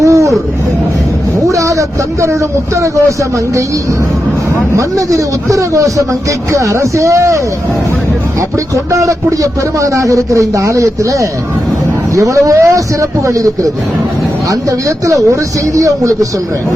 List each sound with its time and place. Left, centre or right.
0.0 s a sound: right
1.4 s vehicle: right
2.2 s a man's voice: right
4.8 s a man's voice: right